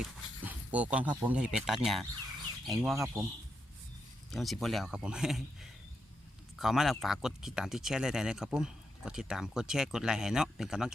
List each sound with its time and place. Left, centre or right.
0.0 s speech: centre
4.3 s speech: centre